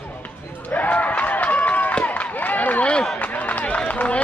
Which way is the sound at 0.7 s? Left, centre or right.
Left.